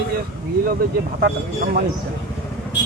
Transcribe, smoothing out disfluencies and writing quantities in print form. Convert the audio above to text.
যে বিএলওদের যে ভাতাটা, সাম্মানিকটা।